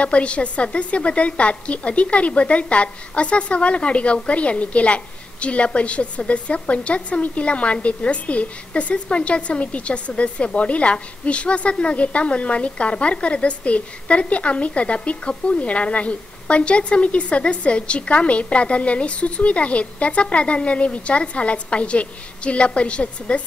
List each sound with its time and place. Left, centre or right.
0.0 s a woman's voice: left